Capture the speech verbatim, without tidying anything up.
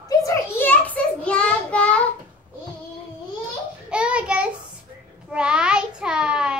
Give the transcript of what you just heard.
These are E X's, Bianca. Oh, I got a Sprite.